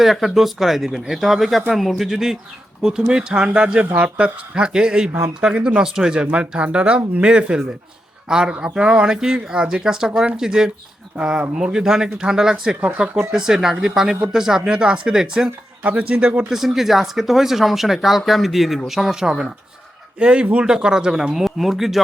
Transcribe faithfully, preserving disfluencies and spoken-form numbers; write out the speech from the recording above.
একটা ডোজ করাই দিবেন। এতে হবে কি, আপনার মুরগি যদি প্রথমেই ঠান্ডার যে ভাবটা থাকে, এই ভাবটা কিন্তু নষ্ট হয়ে যাবে, মানে ঠান্ডাটা মেরে ফেলবে। আর আপনারা অনেকেই যে কাজটা করেন কি যে মুরগির ধান একটু ঠান্ডা লাগছে, খক খক করতেছে, নাক দিয়ে পানি পড়তেছে, আপনি হয়তো আজকে দেখছেন, আপনি চিন্তা করতেছেন কি যে আজকে তো হয়েছে, সমস্যা নেই, কালকে আমি দিয়ে দিব, সমস্যা হবে না। এই ভুলটা করা যাবে না। মুরগির।